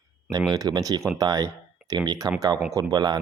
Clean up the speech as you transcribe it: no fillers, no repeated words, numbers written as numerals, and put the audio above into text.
ในมือถือบัญชีคนตาย จึงมีคำกล่าวของคนโบราณ